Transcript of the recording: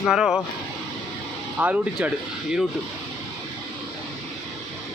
ఉన్నారో ఆ రూట్ ఇచ్చాడు, ఈ రూటు.